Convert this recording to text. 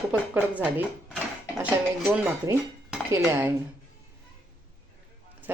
खूपच कडक झाली. अशा मी 2 भाकरी केल्या आहे.